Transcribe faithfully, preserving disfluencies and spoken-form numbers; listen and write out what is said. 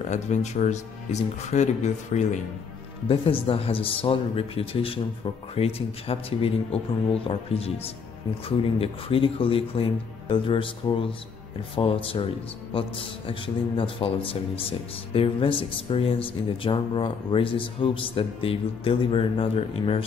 Adventures is incredibly thrilling. Bethesda has a solid reputation for creating captivating open-world R P Gs, including the critically acclaimed Elder Scrolls and Fallout series, but actually not Fallout seventy-six. Their vast experience in the genre raises hopes that they will deliver another immersive